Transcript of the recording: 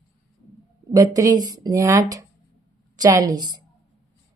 32 ને 8 40.